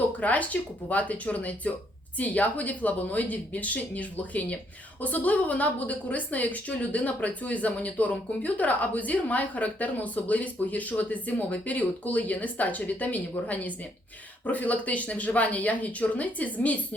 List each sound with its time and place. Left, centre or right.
0.2 s a woman's voice: left